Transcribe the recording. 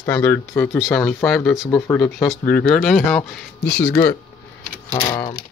Standard 275, that subwoofer that has to be repaired. Anyhow, this is good.